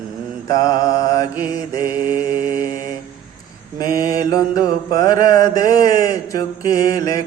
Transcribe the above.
ಮೇಲೊಂದು ಪರದೆ ಚುಕ್ಕಿಲೆ.